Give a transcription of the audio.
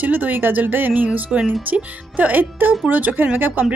তো এই কাজলটাই আমি ইউজ করে নিচ্ছি। তো এই তো পুরো চোখের মেকআপ কমপ্লিট।